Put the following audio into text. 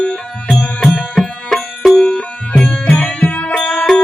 என் கனவா.